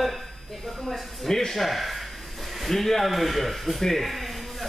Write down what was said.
Миша, Лилиану идешь, быстрее.